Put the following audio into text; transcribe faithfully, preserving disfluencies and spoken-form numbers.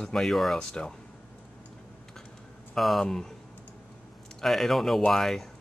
With my U R L still. Um, I, I don't know why.